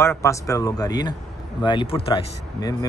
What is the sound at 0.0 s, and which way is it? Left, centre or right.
Speech, centre.